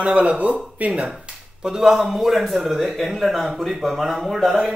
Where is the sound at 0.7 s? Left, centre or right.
Right.